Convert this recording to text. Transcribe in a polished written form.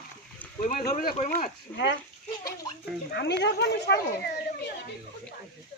কই মাছ ধরবে যে, কই মাছ? হ্যাঁ, আমি ধরবো নি, ছাড়বো।